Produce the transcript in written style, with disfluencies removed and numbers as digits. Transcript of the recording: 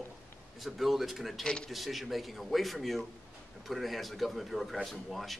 It's a bill that's going to take decision-making away from you and put it in the hands of the government bureaucrats in Washington.